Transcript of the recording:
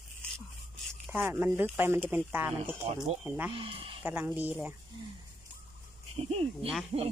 ถ้ามันลึกไปมันจะเป็นตา มันจะแข็ง เห็นไหม กำลังดีเลย เห็นไหม